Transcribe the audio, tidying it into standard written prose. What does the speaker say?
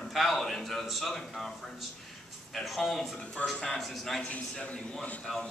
Paladins out of the Southern Conference at home for the first time since 1971. The Paladins